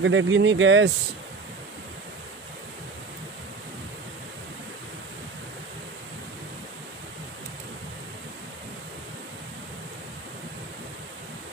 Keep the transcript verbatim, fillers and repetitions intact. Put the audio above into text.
Gede gini guys.